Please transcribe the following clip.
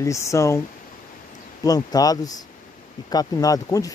Eles são plantados e capinados com